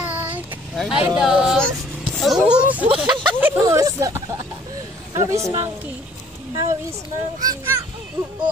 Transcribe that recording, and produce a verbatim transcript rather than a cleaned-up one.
Hi, dog. How is monkey? How is monkey?